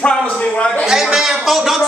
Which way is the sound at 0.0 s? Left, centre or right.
Centre.